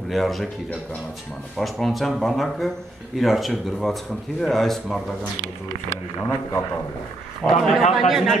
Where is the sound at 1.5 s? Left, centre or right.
Centre.